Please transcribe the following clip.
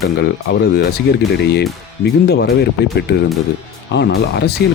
அவரது ரசிகர்களிடையே மிகுந்த வரவேற்பை பெற்றிருந்தது. ஆனால் அரசியல்